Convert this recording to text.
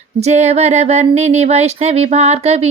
జయవరవర్ణిని Vaishnavi Bhargavi.